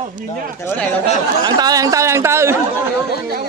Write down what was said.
Ăn tư, ăn tư, ăn tư.